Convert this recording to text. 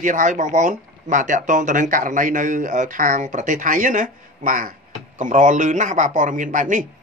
ទៀតហើយបងប្អូន បាទ តាក់ទងទៅនឹងករណីនៅខាងប្រទេសថៃណា បាទ កម្រលឺណាស់ បាទ ព័ត៌មានបែបនេះ។